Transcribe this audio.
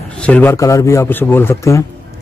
Silver colour भी आप इसे बोल सकते हैं।